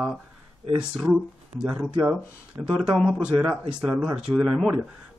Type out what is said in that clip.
es root, ya es rooteado. Entonces ahorita vamos a proceder a instalar los archivos de la memoria.